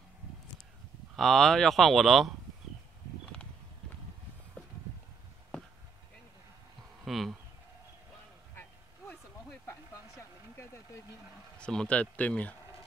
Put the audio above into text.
好，要换我喽。嗯。为什么会反方向？你应该在对面吗？什么在对面？